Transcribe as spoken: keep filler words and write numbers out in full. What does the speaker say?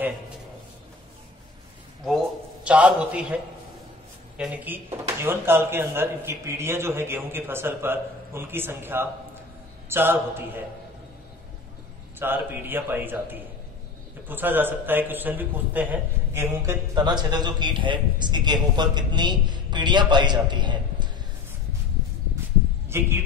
है वो चार होती है, यानी कि जीवन काल के अंदर इनकी पीढ़ियां जो है गेहूं की फसल पर उनकी संख्या चार होती है, चार पीढ़ियां पाई जाती है। ये पूछा जा सकता है, क्वेश्चन भी पूछते हैं, गेहूं के तना छेदक जो कीट है इसकी गेहूं पर कितनी पीढ़ियां पाई जाती हैं। ये कीट।